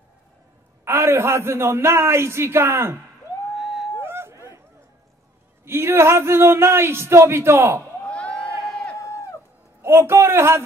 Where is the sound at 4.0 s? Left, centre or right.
Right.